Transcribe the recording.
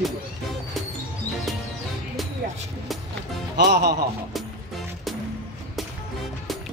হ্যাঁ হ্যাঁ হ্যাঁ।